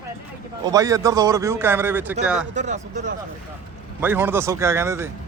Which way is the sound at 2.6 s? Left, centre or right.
Right.